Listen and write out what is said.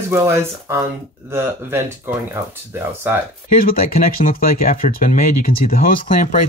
As well as on the vent going out to the outside. Here's what that connection looks like after it's been made. You can see the hose clamp right